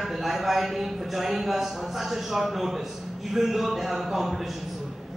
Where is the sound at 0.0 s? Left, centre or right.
Centre.